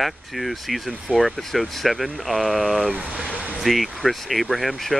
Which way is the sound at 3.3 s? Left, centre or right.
Left.